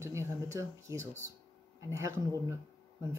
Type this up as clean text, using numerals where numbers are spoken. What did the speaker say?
In ihrer Mitte Jesus. Eine Herrenrunde. Man